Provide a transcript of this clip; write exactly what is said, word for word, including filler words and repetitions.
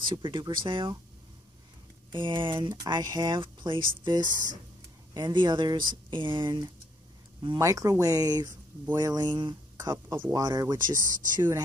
Super Duper Sale. And I have placed this and the others in microwave boiling cup of water, which is two and a